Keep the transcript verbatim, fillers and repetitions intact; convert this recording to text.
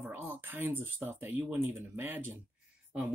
All kinds of stuff that you wouldn't even imagine. Um,